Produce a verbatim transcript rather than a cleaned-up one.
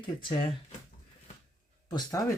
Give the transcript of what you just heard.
Це поставити.